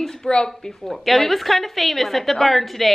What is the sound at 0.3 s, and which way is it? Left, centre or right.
Speech, left.